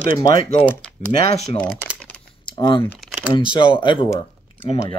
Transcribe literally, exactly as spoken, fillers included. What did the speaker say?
They might go national um, and sell everywhere. Oh my god.